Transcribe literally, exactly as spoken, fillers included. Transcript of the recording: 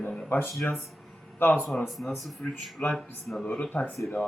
Başlayacağız. Daha sonrasında sıfır üç right pistine doğru taksiye devam.